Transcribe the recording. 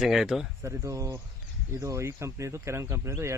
ಆಯಿತು? ಸರ್, ಇದು ಈ ಕಂಪ್ನಿದು, ಕೆರನ್ ಕಂಪ್ನಿದು.